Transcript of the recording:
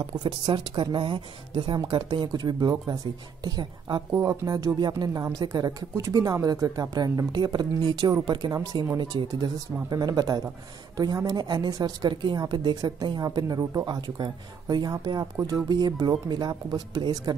आपको फिर सर्च करना है, जैसे हम करते हैं कुछ भी ब्लॉक वैसे ही, ठीक है। आपको अपना जो भी आपने नाम से कर रखे, कुछ भी नाम रख सकते हैं आप रैंडम, ठीक है, पर नीचे और ऊपर के नाम सेम होने चाहिए थे, जैसे वहाँ पे मैंने बताया था। तो यहाँ मैंने NA search करके यहाँ पे देख सकते हैं यहाँ पे नारुतो आ चुका है। और यहाँ पे आपको जो भी ये ब्लॉक मिला आपको बस प्लेस कर।